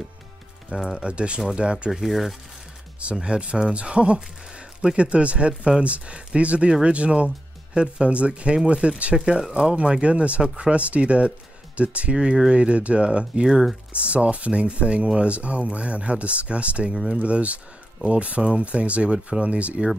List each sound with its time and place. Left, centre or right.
0.7 s speech: centre
1.9 s speech: centre
3.0 s speech: right
13.9 s speech: right
16.9 s speech: centre
17.2 s speech: right